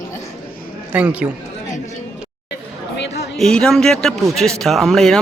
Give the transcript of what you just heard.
Thank you. Thank you. এইরম যে একটা প্রচেষ্টা আমরা এরম।